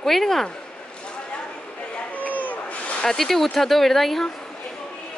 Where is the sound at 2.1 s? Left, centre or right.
Left.